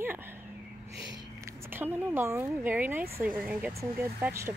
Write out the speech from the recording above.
Yeah, it's coming along very nicely. We're gonna get some good vegetables.